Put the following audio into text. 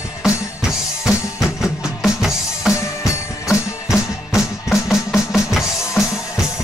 (no speech)